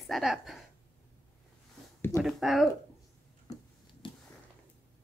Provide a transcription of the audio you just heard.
That up. What about?